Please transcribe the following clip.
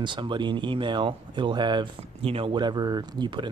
Somebody an email, it'll have, you know, whatever you put in.